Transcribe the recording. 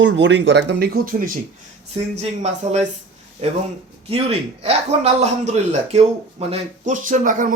Boring করা, একদম নিখুঁত ফিনিশিং, সিনজিং, মাসালাইজ এবং কিউরিং। এখন আলহামদুলিল্লাহ কেউ মানে কোশ্চেন রাখার।